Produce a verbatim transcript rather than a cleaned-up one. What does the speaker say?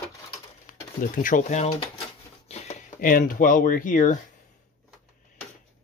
the control panel. And while we're here,